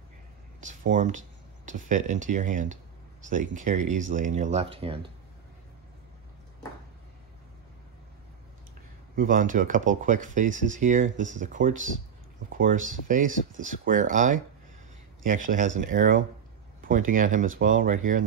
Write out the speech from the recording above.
It's formed to fit into your hand so that you can carry it easily in your left hand. Move on to a couple quick faces here. This is a quartz, of course, face with a square eye. He actually has an arrow pointing at him as well right here in